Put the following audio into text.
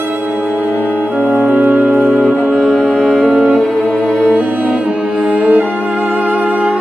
(no speech)